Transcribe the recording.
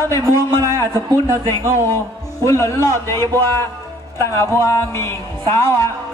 Meih muangx maaih lai oix zuqc bun taux nzengc oc. Bun lorz lorpc nyei yie mbuo dangh mbuo mingh saauv aqv.